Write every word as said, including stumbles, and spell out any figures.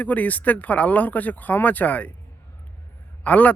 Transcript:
করে ইস্তেগফার, আল্লাহর কাছে ক্ষমা চায়, আল্লাহ।